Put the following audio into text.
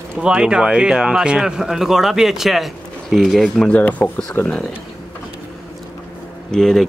White आंखें, नकोड़ा भी अच्छा है। ठीक है, एक मिनट ज़रा फोकस करने दें। ये।